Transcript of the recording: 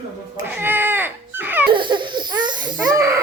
Kaçma.